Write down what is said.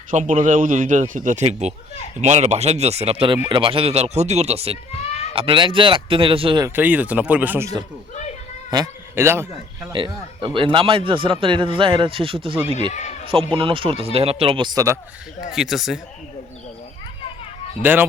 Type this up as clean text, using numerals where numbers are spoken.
সম্পূর্ণ যায় ওই দিতে ঠেকবো। ময়লাটা বাসা দিতেছেন আপনারা, এটা বাসা দিতে তার ক্ষতি করতেছেন। আপনারা এক জায়গায় রাখতেন, এটা একটা ইয়ে দিত না, পরিবেশ নষ্ট হতো। হ্যাঁ, এই যা নামাই দিতেছেন আপনার, এটা তো যায়, এটা শেষ হতেছে ওদিকে, সম্পূর্ণ নষ্ট করতেছে। দেখেন আপনার অবস্থাটা কি হতেছে, দেখেন।